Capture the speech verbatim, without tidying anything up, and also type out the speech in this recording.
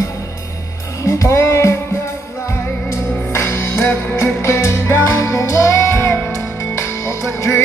All the lights left dripping down the wall of the dream.